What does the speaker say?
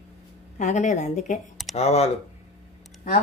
కాగలేదు అందుకే. ఆవాలు.